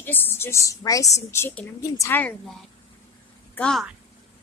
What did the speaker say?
This is just rice and chicken. I'm getting tired of that. God.